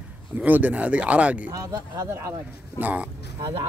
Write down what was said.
معودن هذه عراقي. هذا العراقي. نعم. هذا.